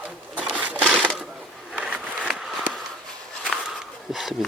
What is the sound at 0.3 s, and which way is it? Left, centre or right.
Sewing machine, right.